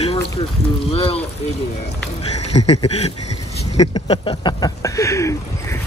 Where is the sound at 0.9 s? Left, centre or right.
Centre.